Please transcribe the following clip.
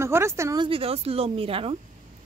Mejor hasta en unos videos lo miraron.